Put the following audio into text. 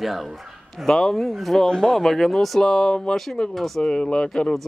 De aur. Da, mamă, că nu sunt la mașină, cum o să la căruță.